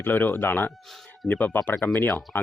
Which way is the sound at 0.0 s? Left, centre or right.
Left.